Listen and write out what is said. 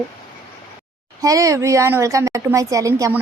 Hello everyone, welcome back to my channel. কেমন